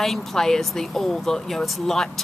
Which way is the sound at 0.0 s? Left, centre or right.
Centre.